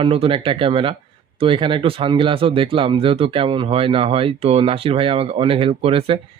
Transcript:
নতুন একটা ক্যামেরা। তো এখানে একটু সানগ্লাসও দেখলাম, যেহেতু কেমন হয় না হয়। তো নাসির ভাই আমাকে অনেক হেল্প করেছে।